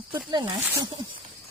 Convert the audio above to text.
ปึ๊ดเลยนะ